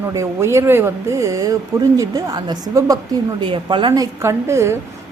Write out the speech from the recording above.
உயர்வை வந்து புரிஞ்சுட்டு அந்த சிவபக்தியினுடைய பலனை கண்டு.